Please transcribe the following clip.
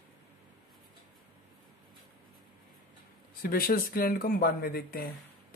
Sebaceous gland को हम बाद में देखते हैं।